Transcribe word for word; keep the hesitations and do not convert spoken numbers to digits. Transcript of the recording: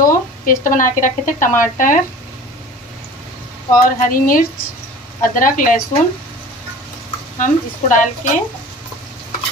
तो पेस्ट बना के रखे थे टमाटर और हरी मिर्च, अदरक, लहसुन, हम इसको डाल के।